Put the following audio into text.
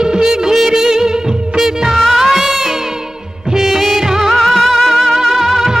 सी घिरी चिताएं हे राम।